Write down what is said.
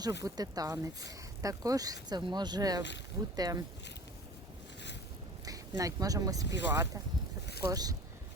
Бути танець. Також це може бути, навіть можемо співати. Це також.